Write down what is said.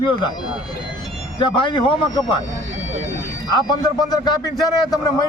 ગયો જાય ત્યાં ભાઈની હોમાં કપાય. આ 15 15 કાપીને છે ને તમને.